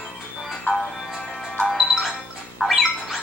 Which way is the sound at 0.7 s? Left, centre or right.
Left.